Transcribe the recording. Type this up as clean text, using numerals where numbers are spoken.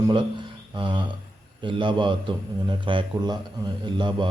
നമ്മൾ എല്ലാ ഭാഗത്തും ഇങ്ങനെ ക്രാക്കുള്ള എല്ലാ ഭാഗത്തും.